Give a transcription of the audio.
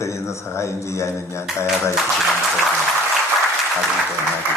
കഴിയുന്ന സഹായം ചെയ്യാനും ഞാൻ തയ്യാറായിരിക്കുമെന്ന് അറിയിക്കാൻ.